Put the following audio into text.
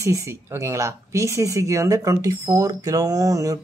BCG, ஓகேங்களா? பிசிசிக்கு வந்து 24 kilo.